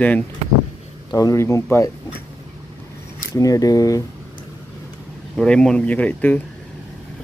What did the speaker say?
Dan tahun 2004. Sini ada Doraemon punya karakter.